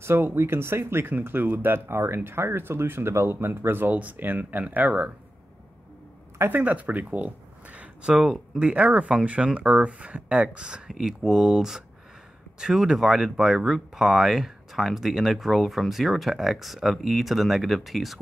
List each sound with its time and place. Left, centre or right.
0.0 s speech: right
1.1 s speech: right
1.9 s speech: right
6.5 s speech: right
8.1 s speech: centre
8.5 s speech: right
10.9 s speech: centre